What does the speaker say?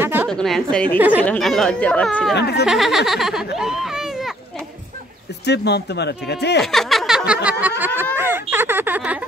তো কোনো অ্যান্সারই দিচ্ছিল না, লজ্জা পাচ্ছিল। স্টেপ মম তোমারা, ঠিক আছে?